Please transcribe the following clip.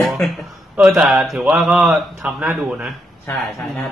เออแต่ถือว่าก็ทำน่าดูนะ ใช่ใช่น่า